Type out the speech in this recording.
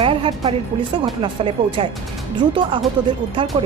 নয়ারহাট ফাঁড়ির পুলিশও ঘটনাস্থলে পৌঁছায়। দ্রুত আহতদের উদ্ধার করে।